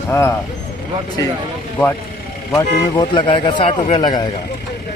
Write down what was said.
हाँ। ठीक। गुवाहाटी में बहुत लगाएगा, 60 रुपया लगाएगा।